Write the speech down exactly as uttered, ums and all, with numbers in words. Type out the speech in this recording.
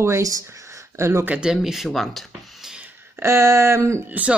Always uh, look at them if you want. Um, so.